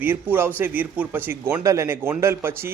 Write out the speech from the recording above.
વીરપુર આવશે, વીરપુર પછી ગોંડલ અને ગોંડલ પછી.